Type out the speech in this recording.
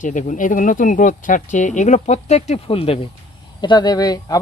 দেখুন, এই দেখুন নতুন গ্রোথ ছাড়ছে, এগুলো প্রত্যেকটি ফুল দেবে, এটা দেবে।